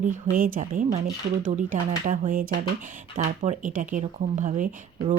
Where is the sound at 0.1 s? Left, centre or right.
Right.